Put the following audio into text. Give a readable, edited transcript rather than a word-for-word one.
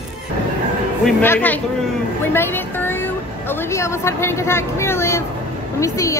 We made it through. We made it through. Olivia almost had a panic attack. Come here, Liv. Let me see you.